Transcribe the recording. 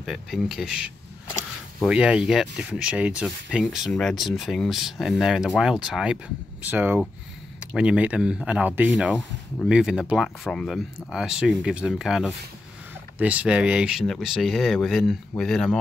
Bit pinkish. But yeah, you get different shades of pinks and reds and things in there in the wild type. So when you make them an albino, removing the black from them, I assume gives them kind of this variation that we see here within a.